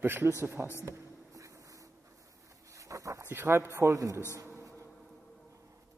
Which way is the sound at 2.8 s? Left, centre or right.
Right.